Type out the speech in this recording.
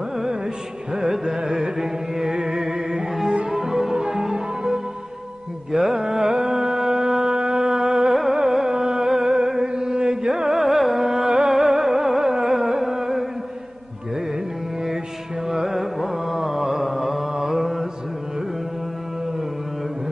Eşk ederiz. Gel, gel, gelişle bazı.